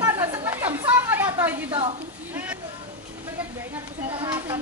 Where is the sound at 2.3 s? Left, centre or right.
Centre.